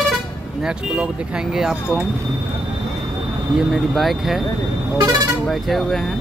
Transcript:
Next blog दिखाएंगे आपको हम। ये मेरी बाइक है और हम बैठे हुए हैं।